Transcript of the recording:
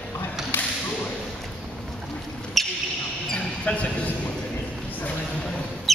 10-6.